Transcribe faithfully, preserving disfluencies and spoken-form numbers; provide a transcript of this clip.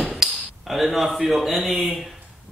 I did not feel any